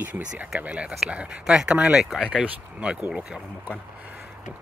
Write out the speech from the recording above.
Ihmisiä kävelee tässä lähellä. Tai ehkä mä en leikkaa, ehkä just noi kuuluukin olla mukana.